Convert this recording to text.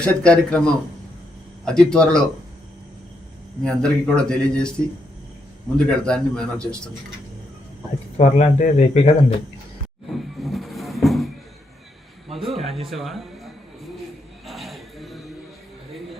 భవిష్యత్ కార్యక్రమం అతి త్వరలో మీ అందరికీ కూడా తెలియజేసి ముందుకెళ్తానని మనం చేస్తున్నాం. అతి త్వరలో అంటే రేపే కదండి. స్కాన్ చేసావా?